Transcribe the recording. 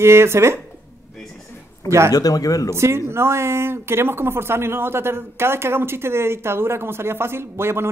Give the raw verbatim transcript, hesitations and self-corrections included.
Eh, ¿Se ve? Ya. Yo tengo que verlo. Sí, no, eh, queremos como esforzarnos y no tratar. Cada vez que hagamos un chiste de dictadura como salía fácil, voy a poner.